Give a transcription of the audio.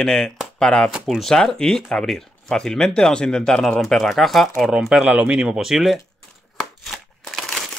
Tiene para pulsar y abrir fácilmente. Vamos a intentar no romper la caja o romperla lo mínimo posible.